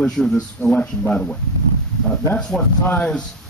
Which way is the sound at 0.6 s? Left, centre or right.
Left.